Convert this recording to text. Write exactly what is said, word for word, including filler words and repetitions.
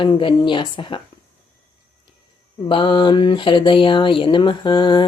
अङ्गन्यासः। वां हृदयाय नमः।